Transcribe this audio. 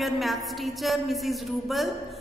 Your maths teacher Mrs. Rubal.